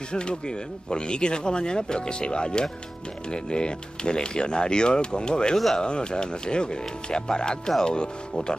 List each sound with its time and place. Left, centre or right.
0.1 s speech: left